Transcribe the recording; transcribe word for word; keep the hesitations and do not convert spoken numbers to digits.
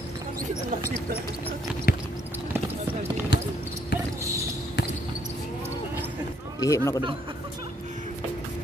Ihi mo na ko dun.